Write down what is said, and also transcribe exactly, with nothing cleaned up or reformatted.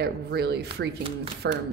Really freaking firm.